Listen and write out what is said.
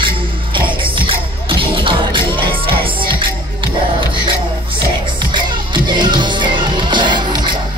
X P R E S S. Love, sex, ladies and regrets.